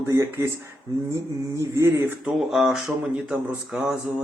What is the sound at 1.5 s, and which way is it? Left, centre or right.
Male singing, right.